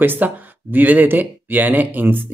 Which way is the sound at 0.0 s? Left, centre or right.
Right.